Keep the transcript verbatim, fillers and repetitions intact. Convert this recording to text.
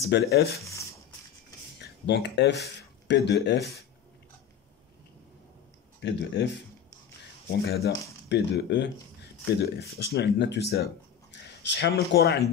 بالنسبة ل F، donc F P de F، P de F، donc هذا P de E، P de F. شنو عندنا تساوي؟ شحال من كره عندنا؟